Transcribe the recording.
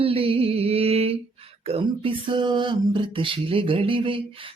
ಕಂಪಿಸೋ ಅಮೃತ ಶಿಲೆಗಳಿವೆ.